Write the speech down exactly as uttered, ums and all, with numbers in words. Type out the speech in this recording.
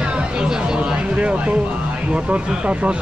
资料都我都知道多。